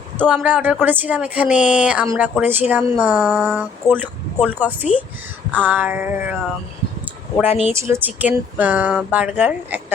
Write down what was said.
তো আমরা অর্ডার করেছিলাম এখানে, আমরা করেছিলাম cold cold coffee, আর ওরা নিয়েছিল চিকেন বার্গার একটা।